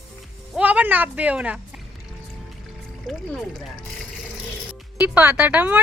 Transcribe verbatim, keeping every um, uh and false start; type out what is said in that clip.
ও আবার নামবেও না। খুব নোংরা। এই পাতাটা।